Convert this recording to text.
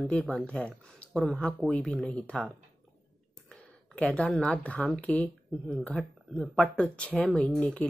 मंदिर बंद है और वहाँ कोई भी नहीं था। केदारनाथ धाम के पट 6 महीने के।